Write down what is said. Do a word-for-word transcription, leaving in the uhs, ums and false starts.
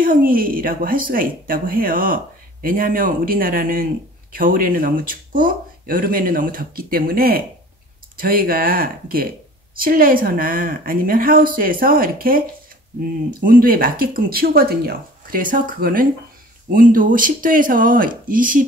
형이라고 할 수가 있다고 해요. 왜냐하면 우리나라는 겨울에는 너무 춥고 여름에는 너무 덥기 때문에 저희가 이렇게 실내에서나 아니면 하우스에서 이렇게 음, 온도에 맞게끔 키우거든요. 그래서 그거는 온도 십 도에서 이십